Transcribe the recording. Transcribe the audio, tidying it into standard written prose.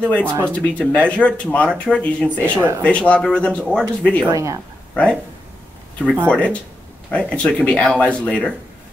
The way it's supposed to be to measure it, to monitor it using facial algorithms or just video, Going up. Right? To record it, right? And so it can be analyzed later.